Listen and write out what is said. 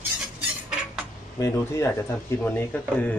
เมนูที่อยากจะทำกินวันนี้ก็คือ